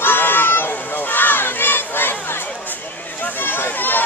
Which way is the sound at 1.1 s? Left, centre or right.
Left.